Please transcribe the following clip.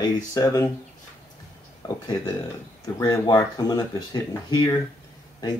87. Okay, the red wire coming up is hitting here and